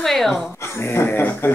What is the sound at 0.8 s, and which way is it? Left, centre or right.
Speech, left.